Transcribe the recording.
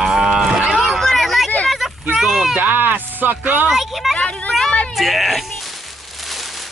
No, but I like him as a friend. He's going to die, sucker. I like him as a friend. Death.